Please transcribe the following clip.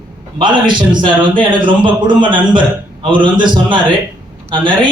Balakrishnan sir வந்து எனக்கு ரொம்ப குடும்ப நண்பர். அவர் வந்து சொன்னார், நான் நிறைய.